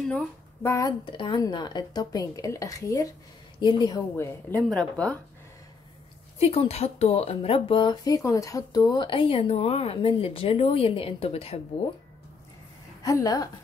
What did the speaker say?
انه بعد عنا ال topping الأخير يلي هو المربى. فيكن تحطوا مربى، فيكن تحطوا اي نوع من الجيلو يلي انتو بتحبوه. هلا.